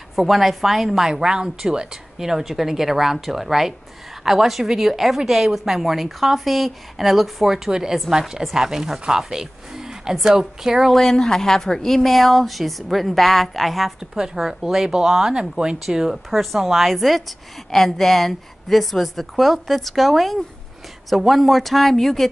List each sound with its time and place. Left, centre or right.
0.1 s a woman's voice: centre
7.5 s a woman's voice: centre
10.9 s a woman's voice: centre
14.1 s a woman's voice: centre
15.3 s a woman's voice: centre
16.3 s a woman's voice: centre